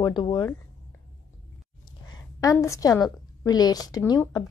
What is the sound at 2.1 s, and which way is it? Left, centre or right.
A woman's voice, centre.